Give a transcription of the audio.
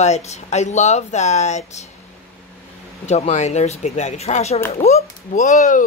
But I love that. Don't mind, there's a big bag of trash over there. Whoop! Whoa!